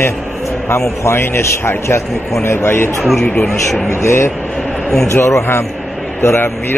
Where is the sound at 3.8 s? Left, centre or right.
Left.